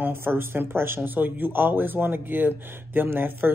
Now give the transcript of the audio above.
On first impression. So you always want to give them that first.